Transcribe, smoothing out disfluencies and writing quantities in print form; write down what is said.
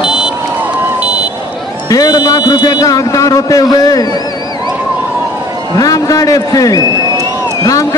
1.5 लाख रुपए का हकदार होते हुए रामगढ़ FC। Ramgarh.